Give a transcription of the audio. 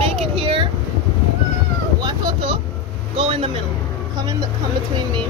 Make it here. Watoto, go in the middle. Come between me.